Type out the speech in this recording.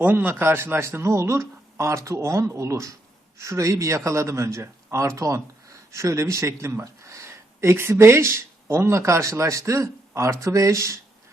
10 ile karşılaştı, ne olur? Artı 10 olur. Şurayı bir yakaladım önce. Artı 10. Şöyle bir şeklim var. Eksi 5 10 ile karşılaştı. Artı 5.